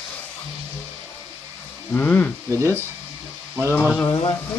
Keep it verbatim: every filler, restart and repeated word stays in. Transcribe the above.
Mmm, vedeți? Mai, mai, mai, mai.